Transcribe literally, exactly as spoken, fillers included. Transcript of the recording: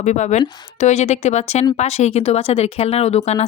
পাবেন। তো এই যে দেখতে পাচ্ছেন পাশেই কিন্তু বাচ্চাদের খেলনারও দোকান।